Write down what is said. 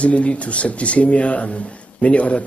Lead to septicemia and many other.